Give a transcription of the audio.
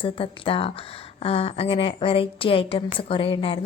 തത്ത, അങ്ങനെ variety items കുറേ ഉണ്ടായിരുന്നു.